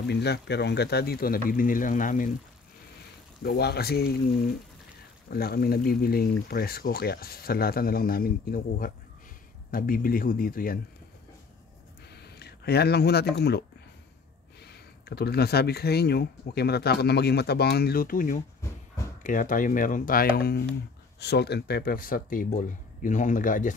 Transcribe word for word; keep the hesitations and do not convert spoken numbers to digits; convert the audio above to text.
Nila. Pero ang gata dito, nabibili lang namin. Gawa kasi wala kami nabibiling presko, kaya sa lata na lang namin kinukuha. Nabibili ho dito yan. Hayaan lang ho natin kumulo. Katulad ng sabi ko sa inyo, huwag kayo matatakot na maging matabang ang niluto nyo. Kaya tayo meron tayong salt and pepper sa table. Yun ho ang nag-a-adjust.